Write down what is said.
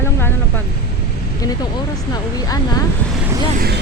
Lalong lalo na pag ganitong oras na uwian na. Yan.